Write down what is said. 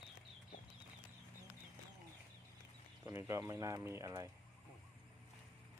ตรงนี้ก็ไม่น่ามีอะไร